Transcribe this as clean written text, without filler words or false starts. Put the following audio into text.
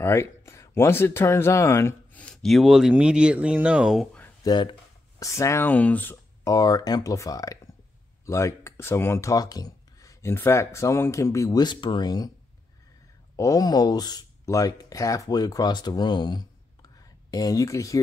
All right. Once it turns on, you will immediately know that sounds are amplified, like someone talking. In fact, someone can be whispering almost like halfway across the room, and you could hear.